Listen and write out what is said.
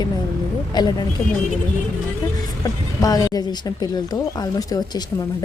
మీరు వెళ్ళడానికి 3,000 అనమాట. బట్ బాగా ఎంజాయ్ చేసినాం పిల్లలతో. ఆల్మోస్ట్ వచ్చేసినాం అనమాట.